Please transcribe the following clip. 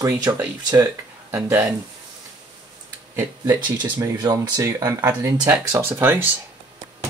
Screenshot that you've took, and then it literally just moves on to adding in text, I suppose.